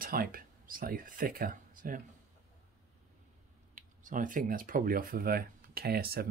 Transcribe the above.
Type, slightly thicker. So, yeah. So I think that's probably off of a KS7.